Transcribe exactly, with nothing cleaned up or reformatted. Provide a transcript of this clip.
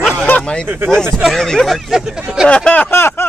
No, my phone's barely working here.